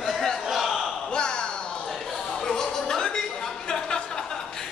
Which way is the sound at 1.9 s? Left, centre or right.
Centre.